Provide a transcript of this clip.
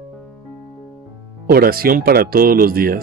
Oración para todos los días.